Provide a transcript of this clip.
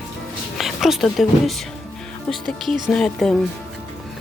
Просто дивлюсь, ось такі, знаєте,